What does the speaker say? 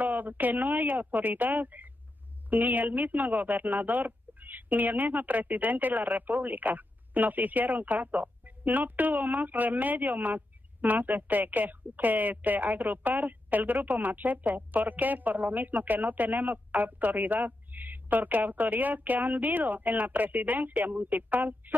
Que no hay autoridad, ni el mismo gobernador, ni el mismo presidente de la República nos hicieron caso. No tuvo más remedio más que agrupar el grupo Machete. ¿Por qué? Por lo mismo que no tenemos autoridad, porque autoridades que han habido en la presidencia municipal.